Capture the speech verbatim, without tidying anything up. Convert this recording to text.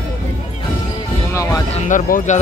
सुनो आज अंदर बहुत ज़्यादा।